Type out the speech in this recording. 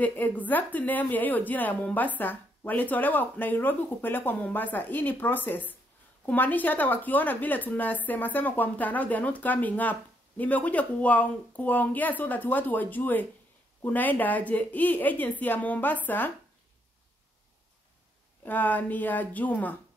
The exact name ya hiyo jina ya Mombasa, walitolewa Nairobi kupelekwa Mombasa. Hii ni process. Kumaanisha hata wakiona vile tunasema sema kwa mtandao, they are not coming up. Nimekuja kuwaongea so that watu wajue kunaenda aje. Hii agency ya Mombasa ni ya Juma.